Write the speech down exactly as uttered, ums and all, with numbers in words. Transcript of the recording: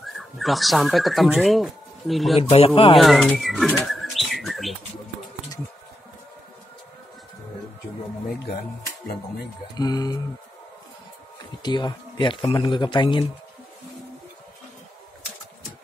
Udah sampai ketemu, nih lihat banyak burungnya. Nih. Jodoh sama Megan, Belantong Megan. Hmm. Video biar temen gue kepengen.